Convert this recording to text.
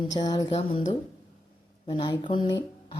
ముందు వినాయకుడిని.